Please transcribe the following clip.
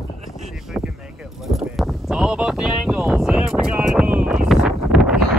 See if we can make it look big. It's all about the angles. Every guy knows.